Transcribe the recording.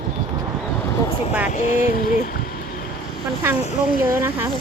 60 บาทเองดูดิ ค่อนข้างลงเยอะนะคะ